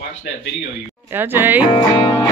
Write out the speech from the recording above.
Watch that video you. LJ.